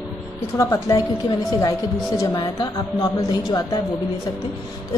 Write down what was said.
ये थोड़ा पतला है क्योंकि मैंने इसे गाय के दूध से जमाया था। आप नॉर्मल दही जो आता है वो भी ले सकते हैं। तो।